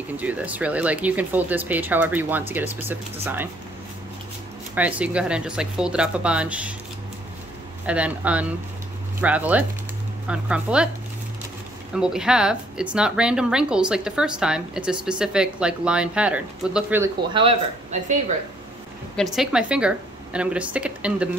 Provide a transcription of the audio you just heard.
You can do this really, like you can fold this page however you want to get a specific design. All right, so you can go ahead and just like fold it up a bunch and then unravel it, uncrumple it. And what we have, it's not random wrinkles like the first time, it's a specific like line pattern. Would look really cool. However, my favorite, I'm gonna take my finger and I'm gonna stick it in the